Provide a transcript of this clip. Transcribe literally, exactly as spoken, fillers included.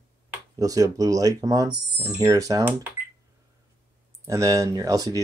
You'll see a blue light come on and hear a sound. And then your L C D